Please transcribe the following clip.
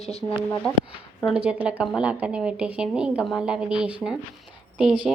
అనమాట. రెండు చేతుల కమ్మలు అక్కడనే పెట్టేసింది. ఇంకా మళ్ళీ అవి తీసి.